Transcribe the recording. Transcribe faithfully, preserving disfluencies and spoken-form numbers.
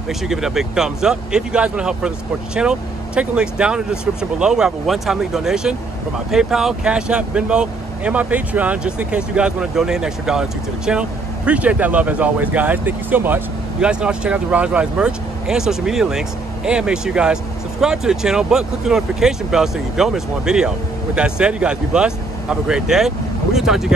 Make sure you give it a big thumbs up. If you guys wanna help further support the channel, check the links down in the description below where I have a one-time link donation for my PayPal, Cash App, Venmo, and my Patreon, just in case you guys wanna donate an extra dollar or two to the channel. Appreciate that love as always, guys. Thank you so much. You guys can also check out the Ron's Rides merch and social media links, and make sure you guys subscribe to the channel, but click the notification bell so you don't miss one video. With that said, you guys be blessed. Have a great day, and we're gonna talk to you guys.